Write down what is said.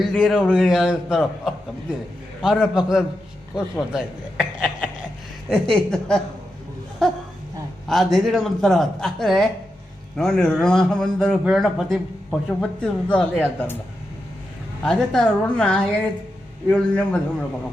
ಇರೋ ಹುಡುಗರು ಯಾರು ಇರ್ತಾರೋ ಅವರ ಪಕ್ಕದಲ್ಲಿ ಕೂರಿಸ್ಕೊಳ್ತಾ ಇದ್ದೆ. ಆ ಧೈರ್ಯಗಳು ಒಂಥರ. ಆದರೆ ನೋಡಿ, ಋಣಾನುಬಂಧ ರೂಪೇಣ ಪತಿ ಪಶುಪತಿ ಸುಧಾಲಿ ಅಂತಾರಲ್ಲ, ಅದೇ ಥರ ಋಣ ಏನಿತ್ತು, ಇವಳನ್ನೇ ಮದುವೆ ಮಾಡ್ಕೊಂಡು.